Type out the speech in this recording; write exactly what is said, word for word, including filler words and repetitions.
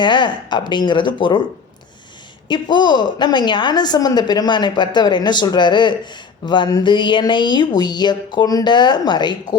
அப்படிங்கிறது பொருள். இப்போது நம்ம ஞான சம்பந்த பெருமானை பார்த்தவர் என்ன சொல்கிறாரு? வந்து என்னை உய்ய கொண்ட மறை.